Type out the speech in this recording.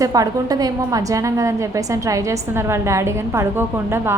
పడుకుంటుందేమో మధ్యాహ్నం కదని చెప్పేసి అని ట్రై చేస్తున్నారు వాళ్ళ డాడీ, కానీ పడుకోకుండా.